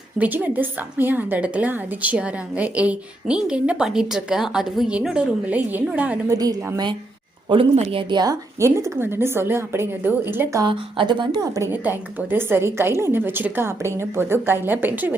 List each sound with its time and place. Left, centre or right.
0.2 s a woman's voice: right
6.3 s a woman's voice: right
8.1 s a woman's voice: right
8.5 s a woman's voice: right
10.7 s a woman's voice: right
11.7 s a woman's voice: right